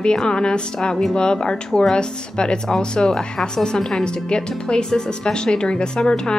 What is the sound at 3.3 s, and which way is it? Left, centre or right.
A woman's voice, centre.